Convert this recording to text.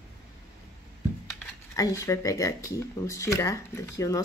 A gente vai pegar aqui, vamos tirar daqui o nosso.